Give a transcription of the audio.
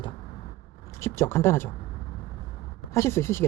쉽죠? 간단하죠? 하실 수 있으시겠죠?